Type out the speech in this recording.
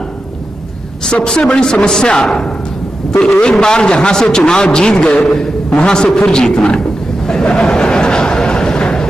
सबसे बड़ी समस्या तो एक बार जहां से चुनाव जीत गए वहां से फिर जीतना है।